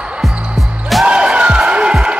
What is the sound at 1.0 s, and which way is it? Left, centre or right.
Music, right.